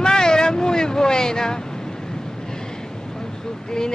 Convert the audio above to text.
Era muy buena. Con su.